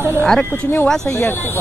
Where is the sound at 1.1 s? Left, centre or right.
Left.